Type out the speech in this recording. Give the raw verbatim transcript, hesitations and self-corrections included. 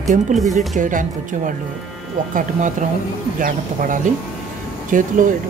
Temple visit చేయడానికి వచ్చేవాళ్ళు ఒక్కటి మాత్రం జాగ్రత్త పడాలి. చేతిలో.